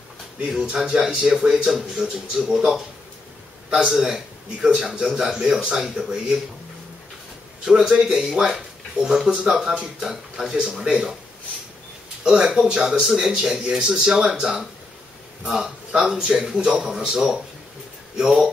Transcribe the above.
例如参加一些非政府的组织活动。但是呢，李克强仍然没有善意的回应。除了这一点以外，我们不知道他去谈些什么内容。而很碰巧的，4年前也是萧万长当选副总统的时候，由。